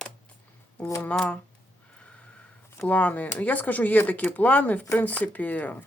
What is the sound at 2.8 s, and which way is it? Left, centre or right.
Speech, left.